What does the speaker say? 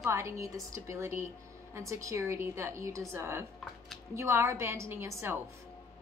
Providing you the stability and security that you deserve. You are abandoning yourself.